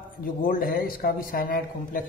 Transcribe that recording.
जो गोल्ड है इसका भी साइनाइड कॉम्प्लेक्स।